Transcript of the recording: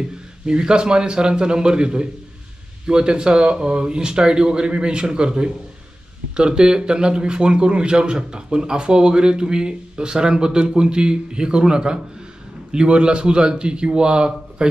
मी विकास माने सरांचा नंबर देतो आहे किंवा त्यांचा इन्स्टा ID वगैरे मी मेन्शन करतो आहे, तर ते त्यांना तुम्ही फोन करून विचारू शकता. पण अफवा वगैरे तुम्ही सरांबद्दल कोणती हे करू नका. लिव्हरला सूज आलती किंवा काही.